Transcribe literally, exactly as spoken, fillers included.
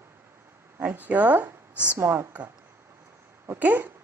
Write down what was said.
and here small curve. Okay.